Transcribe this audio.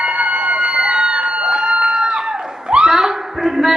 Став предмет.